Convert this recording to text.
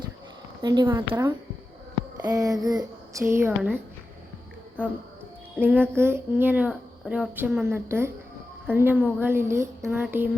വേണ്ടി മാത്രം ഇത് ചെയ്യുവാണ്. അപ്പം നിങ്ങൾക്ക് ഇങ്ങനെ ഒരു ഓപ്ഷൻ വന്നിട്ട് അതിന്റെ മുകളിൽ നിങ്ങളുടെ ടീം.